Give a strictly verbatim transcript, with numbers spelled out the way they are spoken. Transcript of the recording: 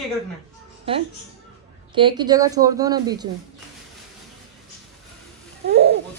Cake रखना है। हैं? केक की जगह छोड़ दो ना बीच में।